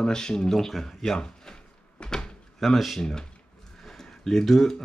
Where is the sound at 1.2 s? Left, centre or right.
Centre.